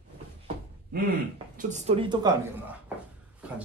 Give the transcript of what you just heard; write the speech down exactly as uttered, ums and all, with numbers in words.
うん、ちょっとストリートカーのような感じ。